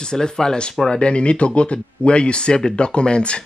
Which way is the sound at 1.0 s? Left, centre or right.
Left.